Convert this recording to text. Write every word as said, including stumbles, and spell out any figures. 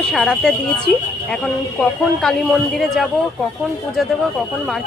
সারাতে দিয়েছি। এখন কখন কালী মন্দিরে যাব, কখন পুজো দেবো, কখন।